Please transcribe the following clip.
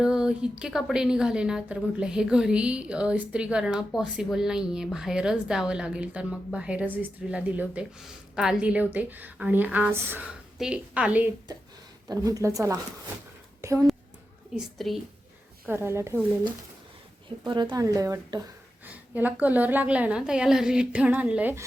इतके कपडे निघाले ना, तर म्हटलं हे घरी इस्त्री करणं पॉसिबल नाही आहे, बाहेरच द्यावं लागेल. तर मग बाहेरच इस्त्रीला दिले होते, काल दिले होते आणि आज ते आलेत. तर म्हटलं चला ठेवून, इस्त्री करायला ठेवलेलं हे परत आणलं आहे वाटतं. याला कलर लागला आहे ना, तर याला रिटर्न आणलं आहे.